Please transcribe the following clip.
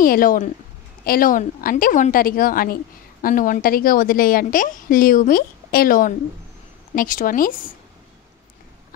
Alone. Alone అంటే ఒంటరిగా అని. నన్ను ఒంటరిగా వదిలేయి అంటే leave me alone. Next one is.